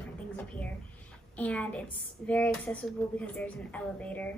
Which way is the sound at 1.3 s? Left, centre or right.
Centre.